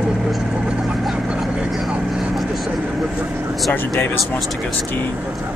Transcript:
Sergeant Davis wants to go skiing.